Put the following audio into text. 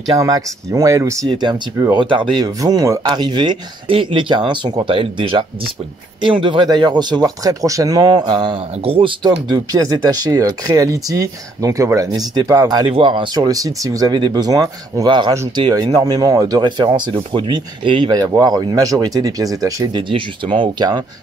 K1 Max qui ont elles aussi été un petit peu retardées vont arriver et les K1 sont quant à elles déjà disponibles. Et on devrait d'ailleurs recevoir très prochainement un gros stock de pièces détachées Creality. Donc voilà, n'hésitez pas à aller voir sur le site si vous avez des besoins. On va rajouter énormément de références et de produits et il va y avoir une majorité des pièces détachées dédiées justement au K1.